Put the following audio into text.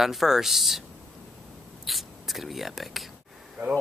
Done first. It's gonna be epic.